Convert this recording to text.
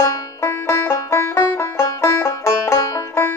(no speech)